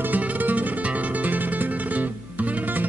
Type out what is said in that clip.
(no speech)